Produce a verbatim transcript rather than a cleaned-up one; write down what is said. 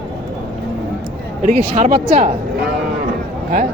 এটা কি ষাঁড় বাচ্চা? হ্যাঁ।